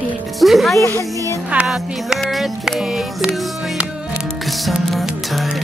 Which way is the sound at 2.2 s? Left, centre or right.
Centre.